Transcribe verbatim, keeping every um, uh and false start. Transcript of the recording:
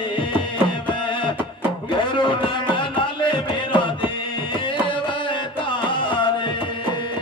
गुरु ने मना ले मेरा देव तारे।